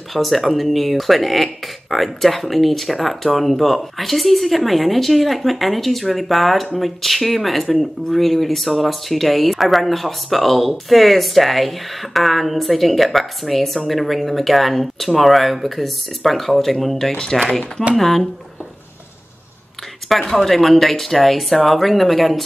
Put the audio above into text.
Deposit on the new clinic. I definitely need to get that done, but I just need to get my energy. Like, my energy's really bad. My tumour has been really, really sore the last 2 days. I rang the hospital Thursday and they didn't get back to me, so I'm gonna ring them again tomorrow because it's bank holiday Monday today. Come on then. It's bank holiday Monday today, so I'll ring them again.